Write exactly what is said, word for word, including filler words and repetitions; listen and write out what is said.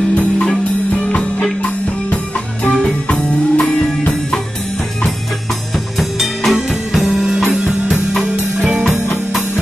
(no speech)